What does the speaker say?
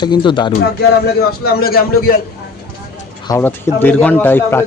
কিন্তু দারুণ। হাওড়া থেকে 1.5 ঘন্টায়।